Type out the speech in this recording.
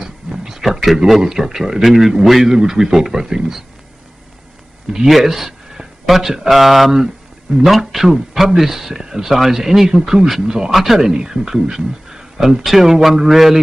Structure, if there was a structure, at any rate, ways in which we thought about things. Yes, but not to publicize any conclusions or utter any conclusions until one really